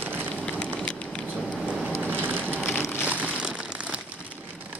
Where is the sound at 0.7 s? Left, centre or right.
Left.